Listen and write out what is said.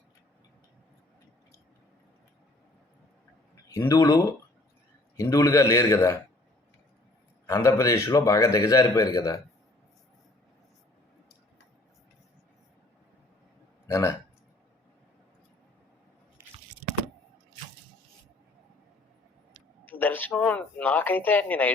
హిందువులు హిందువులుగా లేరు కదా, ఆంధ్రప్రదేశ్లో బాగా దిగజారిపోయారు కదా నానా. దర్శనం నాకైతే నేను.